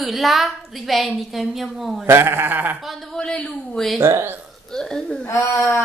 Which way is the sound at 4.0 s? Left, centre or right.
Right.